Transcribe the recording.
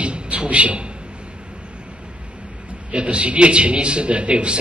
取消，也就是你的潜意识内底有。